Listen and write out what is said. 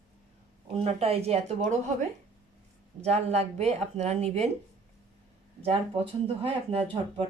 ওড়নাটা এই যে এত বড় হবে, যার লাগবে আপনারা নেবেন, যার পছন্দ হয় আপনারা ঝটপট।